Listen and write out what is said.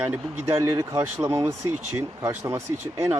Yani bu giderleri karşılaması için en az.